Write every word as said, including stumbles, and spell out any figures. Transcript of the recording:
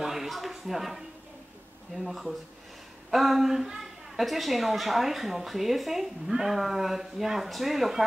Heet. Ja, helemaal goed. Um, het is in onze eigen omgeving. Mm-hmm. Uh, je hebt twee locaties.